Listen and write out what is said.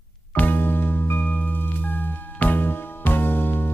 (no speech)